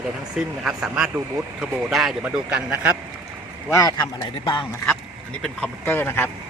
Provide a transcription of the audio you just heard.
ใดทั้งสิ้นนะครับ สามารถดู boost เทอร์โบได้เดี๋ยวมาดูกันนะครับ ว่าทำอะไรได้บ้างนะครับ อันนี้เป็นคอมพิวเตอร์นะครับ